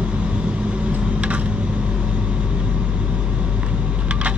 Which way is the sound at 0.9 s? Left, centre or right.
Right.